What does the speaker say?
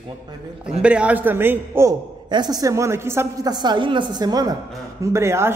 A embreagem também. Ô, essa semana aqui, sabe o que tá saindo nessa semana? Embreagem.